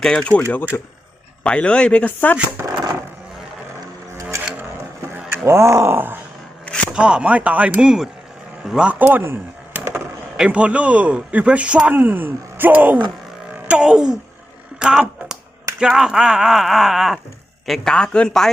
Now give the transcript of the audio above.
แกจะช่วยเหลือก็เถอะ ไปเลยเพกาซัส ว้า ท่าไม้ตายมืด ดราก้อน เอ็มเพลเลอร์อีเวชั่นโจ โจ กับ จ้า แกกาเกินไป